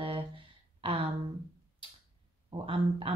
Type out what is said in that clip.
The or